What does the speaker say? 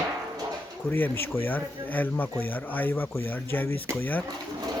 Kuru yemiş koyar, elma koyar, ayva koyar, ceviz koyar.